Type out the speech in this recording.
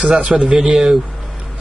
Because that's where the video.